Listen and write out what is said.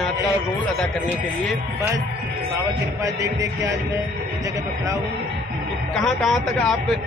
का रोल अदा करने के लिए? बस बाबा कृपा देख देख के आज मैं इस जगह पर खड़ा हूँ। तो कहाँ कहाँ तक आप?